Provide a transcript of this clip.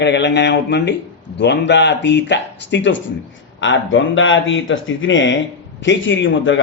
వెళ్ళంగానే ఏమవుతుందండి? ద్వంద్వాతీత స్థితి వస్తుంది. ఆ ద్వంద్వాతీత స్థితినే ఖేచరీ ముద్రగా.